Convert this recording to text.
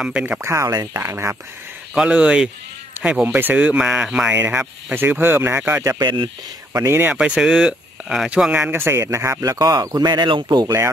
ำเป็นกับข้าวอะไรต่างๆนะครับ ก็เลย ให้ผมไปซื้อมาใหม่นะครับ ไปซื้อเพิ่มนะฮะก็จะเป็นวันนี้เนี่ยไปซื้อ ช่วงงานเกษตรนะครับ แล้วก็คุณแม่ได้ลงปลูกแล้ว